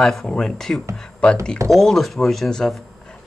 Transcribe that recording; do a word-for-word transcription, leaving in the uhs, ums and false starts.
iPhone Ren two, but the oldest versions of